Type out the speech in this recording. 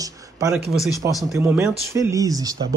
para que vocês possam ter momentos felizes, tá bom?